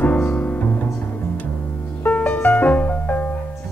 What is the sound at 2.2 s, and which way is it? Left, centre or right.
Music, left.